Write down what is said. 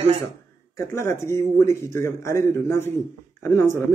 San ka tila ka tigi wele k'i to ale de don nafigi a bɛna n sɔrɔ.